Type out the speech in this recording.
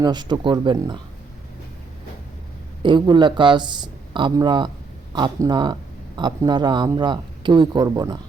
নষ্ট করবেন না। এগুলা কাজ আমরা, আপনারা, আমরা কেউই করব না।